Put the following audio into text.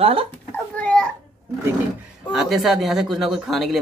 देखिए आते साथ यहाँ से कुछ ना कुछ खाने के लिए।